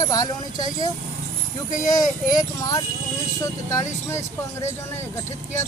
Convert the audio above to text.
बहाल होनी चाहिए, क्योंकि ये 1 मार्च 1943 में इसको अंग्रेज़ों ने गठित किया।